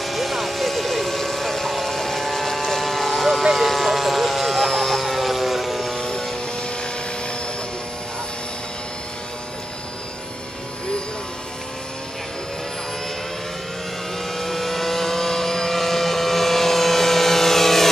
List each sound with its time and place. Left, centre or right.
0.0 s vehicle: centre
5.9 s vehicle: centre
14.3 s vehicle: centre